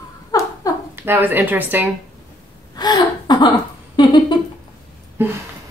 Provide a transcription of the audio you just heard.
That was interesting.